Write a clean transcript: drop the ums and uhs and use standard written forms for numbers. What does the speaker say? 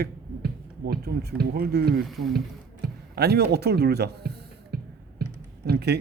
뭐 좀 주고 hold 좀 아니면 auto를 누르자.